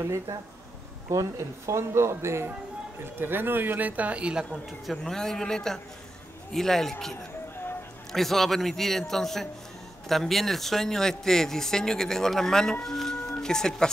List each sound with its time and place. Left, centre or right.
0.0 s speech: right
3.0 s a man's voice: right; by 4.5 s centre
4.5 s a man's voice: centre